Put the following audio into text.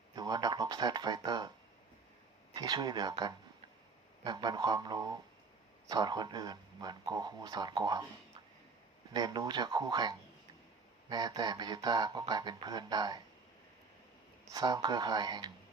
หรือว่านักรบ Z Fighter ที่ช่วยเหลือกัน แบ่งปันความรู้ สอนคนอื่นเหมือนโกคูสอนโกฮัง เรียนรู้จากคู่แข่ง แม้แต่เบจิต้าก็กลายเป็นเพื่อนได้ สร้างเครือข่ายแห่ง